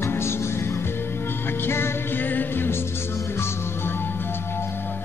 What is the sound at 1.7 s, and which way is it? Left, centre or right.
Music, left.